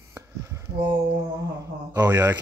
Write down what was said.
Whoa. Oh yeah, I